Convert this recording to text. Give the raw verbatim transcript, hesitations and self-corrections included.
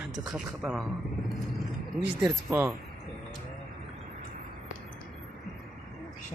انت دخلت خطرة، وش درت با؟